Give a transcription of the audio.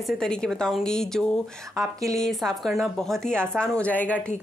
ऐसे तरीके बताऊंगी जो आपके लिए साफ़ करना बहुत ही आसान हो जाएगा। ठीक।